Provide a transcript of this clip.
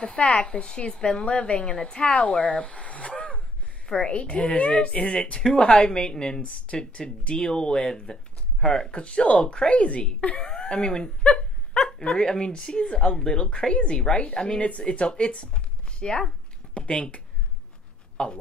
The fact that she's been living in a tower for 18 years? Is it too high maintenance to deal with her? Because she's a little crazy. I mean, she's a little crazy, right? I mean, it's Yeah. I think a